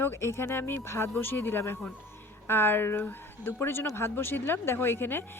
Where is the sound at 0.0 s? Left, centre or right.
Left.